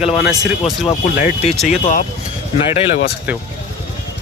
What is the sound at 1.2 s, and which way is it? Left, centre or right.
Speech, left.